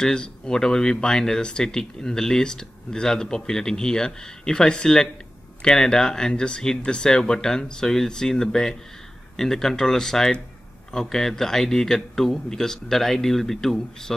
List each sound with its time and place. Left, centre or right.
0.0 s speech: centre